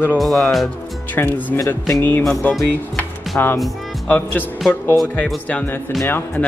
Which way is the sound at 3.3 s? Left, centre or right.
Left.